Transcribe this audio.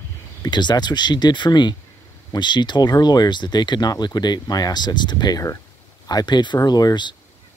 Because that's what she did for me when she told her lawyers that they could not liquidate my assets to pay her. I paid for her lawyers.